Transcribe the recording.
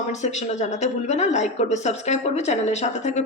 Comment সেকশনে জানাতে ভুলবে না। লাইক করবে, সাবস্ক্রাইব করবে, চ্যানেলের সাথে থাকবে।